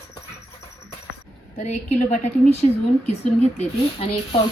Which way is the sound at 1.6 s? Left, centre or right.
Left.